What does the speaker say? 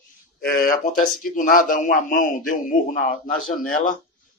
Acontece que do nada uma mão deu um murro na janela.